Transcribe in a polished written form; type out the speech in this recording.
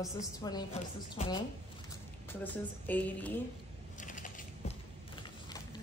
Plus this 20, plus this 20. So this is 80.